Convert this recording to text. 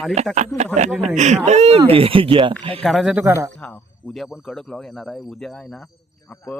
घ्या. करायचं तो करा. हा, उद्या पण कडक व्लॉग येणार आहे. उद्या आहे ना आपण.